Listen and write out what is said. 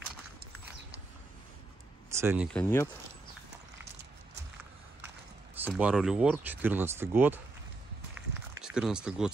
Ценника нет. Subaru Levorg, 14 год. 14 год.